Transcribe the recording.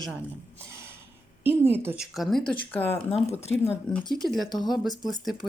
Бажанням. І ниточка. Ниточка нам потрібна не тільки для того, аби сплести.